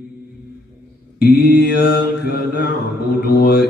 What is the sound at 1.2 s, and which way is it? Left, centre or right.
Mantra, left.